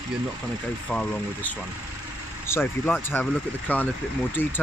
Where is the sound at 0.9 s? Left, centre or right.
Centre.